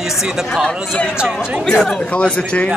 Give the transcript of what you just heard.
You see the colors will be changing? Yeah, the colors are changing.